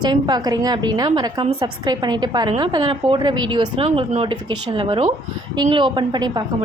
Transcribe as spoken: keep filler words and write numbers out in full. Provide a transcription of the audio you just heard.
Time பார்க்குறீங்க அப்படின்னா மறக்காமல் சப்ஸ்கிரைப் பண்ணிவிட்டு பாருங்கள். அப்போ தான் நான் போடுற வீடியோஸ்லாம் உங்களுக்கு நோட்டிஃபிகேஷனில் வரும். நீங்களும் ஓப்பன் பண்ணி பார்க்க முடியும்.